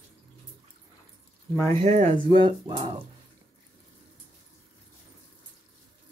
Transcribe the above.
My hair as well. Wow.